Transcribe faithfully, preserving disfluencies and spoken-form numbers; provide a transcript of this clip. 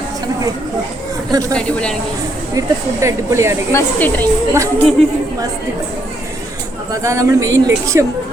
അടിപൊളിയാണ്. ഇവിടുത്തെ ഫുഡ് അടിപൊളിയാണ്. Must try. Must. അപ്പോൾ അതാണ് നമ്മൾ മെയിൻ ലക്ഷ്യം.